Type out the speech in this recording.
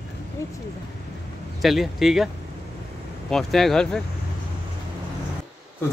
ये चीज़ है। चलिए ठीक है, पहुंचते हैं घर फिर। तो।